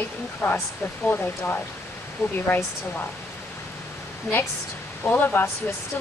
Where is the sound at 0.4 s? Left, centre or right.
Left.